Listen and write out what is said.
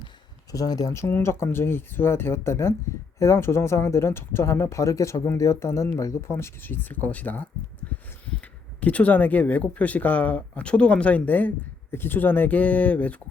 조정에 대한 충족 감증이 입수가 되었다면 해당 조정 사항들은 적절하며 바르게 적용되었다는 말도 포함시킬 수 있을 것이다. 기초잔액의 왜곡 표시가 초도 감사인데 기초잔액의 왜곡.